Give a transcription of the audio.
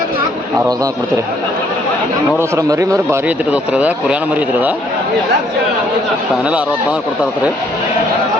60 ಬಂದು ಕೊಡ್ತೀರಿ. ನೋಡಿ ದೋಸ್ತರ, ಮರಿ ಮರಿ ಭಾರಿ ಐತ್ರಿ ದೋಸ್ತರ. ಅದ ಕುರಿಯಾನ ಮರಿ ಐತ್ರಿ ಅದ. ಫೈನಲ್ 60 ಬಂದ್ರೆ ಕೊಡ್ತಾರತ್ರಿ.